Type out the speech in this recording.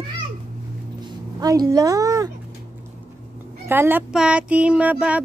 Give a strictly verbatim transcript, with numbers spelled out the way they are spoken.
Ay la. Kalapati mababa.